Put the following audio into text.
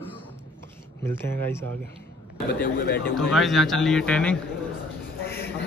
मिलते हैं गाइस आगे। तो गाइस यहाँ चल रही है ट्रेनिंग।